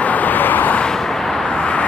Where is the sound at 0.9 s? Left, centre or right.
Centre.